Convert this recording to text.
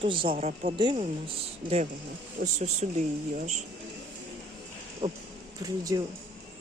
Зара подивимось. Де вона? Ось сюди її аж. Приділ.